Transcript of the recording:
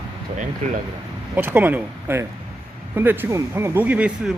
저 ankle lock이랑. 잠깐만요. 네. 근데 지금 방금 no-gi 베이스.